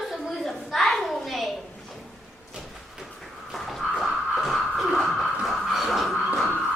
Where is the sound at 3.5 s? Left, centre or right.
Centre.